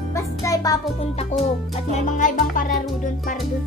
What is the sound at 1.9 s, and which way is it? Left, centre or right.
Music, left.